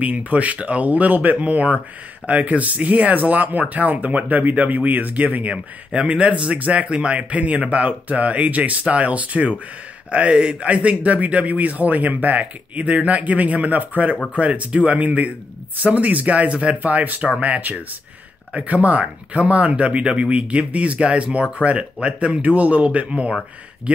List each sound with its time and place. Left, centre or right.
0.0 s speech: right